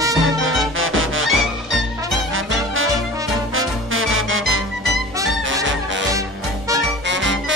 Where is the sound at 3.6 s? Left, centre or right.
Right.